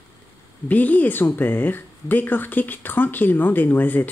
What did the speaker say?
Billy et son père décortiquent tranquillement des noisettes.